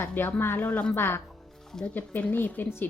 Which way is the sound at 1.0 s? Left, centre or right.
Left.